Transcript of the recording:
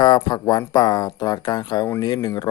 คาผักหวานป่าตลาดกลางขายวันนี้